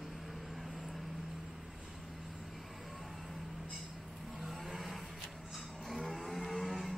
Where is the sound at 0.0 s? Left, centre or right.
Centre.